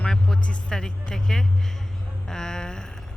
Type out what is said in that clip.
25 তারিখ থেকে।